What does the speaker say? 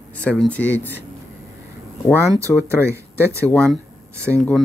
78. 1 2 3 31 single.